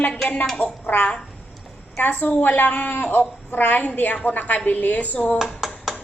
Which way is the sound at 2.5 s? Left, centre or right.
Left.